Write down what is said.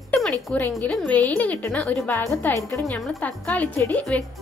8 മണിക്കൂറെങ്കിലും വെയിൽ കിട്ടുന്ന ഒരു ഭാഗത്തായിരിക്കണം നമ്മൾ തക്കാളി ചെടി.